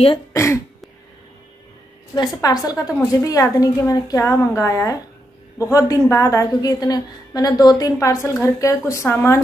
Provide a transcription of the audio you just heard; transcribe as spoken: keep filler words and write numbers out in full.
वैसे पार्सल का तो मुझे भी याद नहीं कि मैंने क्या मंगाया है, बहुत दिन बाद आया, क्योंकि इतने मैंने दो तीन पार्सल घर के कुछ सामान।